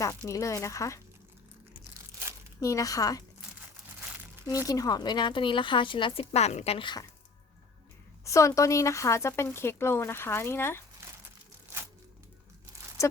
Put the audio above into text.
แบบนี้เลยนะคะ นี่นะคะ มีกลิ่นหอมด้วยนะ ตัวนี้ราคาชิ้นละ10 บาทเหมือนกันค่ะ ส่วนตัวนี้นะคะจะเป็นเค้กโรลนะคะนี่นะ จะ